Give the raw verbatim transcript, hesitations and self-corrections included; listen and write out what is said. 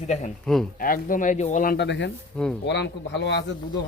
দেখেন হুম একদম এই যে ওলানটা দেখেন, হুম ওলান খুব ভালো আছে, দুধও।